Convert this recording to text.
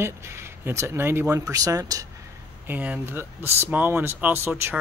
It's at 91%, and the small one is also charged.